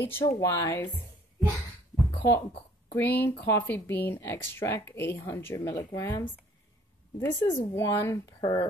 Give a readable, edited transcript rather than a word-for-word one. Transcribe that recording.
Naturewise green coffee bean extract, 800 milligrams. This is one per